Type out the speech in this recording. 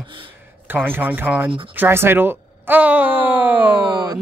Con, con, con. Draisaitl. Oh,